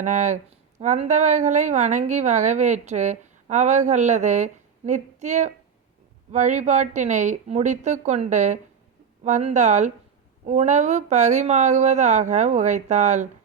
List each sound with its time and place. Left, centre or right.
0.0 s a woman's voice: right